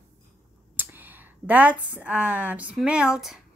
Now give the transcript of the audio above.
That's smelt.